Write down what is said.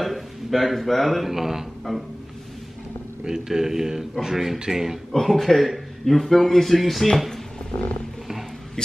Back is valid? Nah. Right there, yeah. Dream team. Okay, you feel me? So you see.